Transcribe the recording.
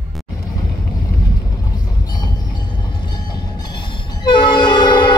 (no speech)